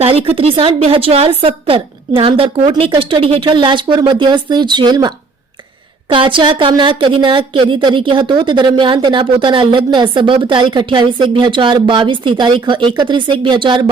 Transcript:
તારીખ 30/8/2017 નામદાર કોર્ટની કસ્ટડી હેઠળ લાજપોર મધ્યસ્થ જેલમાં કાચા કામના કેદીના કેદી તરીકે હતો. તે દરમિયાન તેના પોતાના લગ્ન સબબ તારીખ 28/1/2022થી તારીખ 31/1/2022.